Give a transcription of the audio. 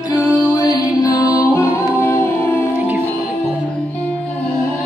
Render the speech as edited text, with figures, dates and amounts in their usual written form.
Thank you for coming over.